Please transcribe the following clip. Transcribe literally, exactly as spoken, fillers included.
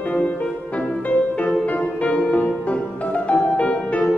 (no speech)